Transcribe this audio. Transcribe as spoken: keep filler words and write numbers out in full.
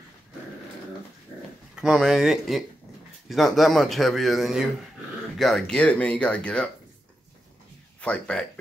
Come on, man. He, he, he's not that much heavier than you. You gotta get it, man. You gotta get up. Fight back.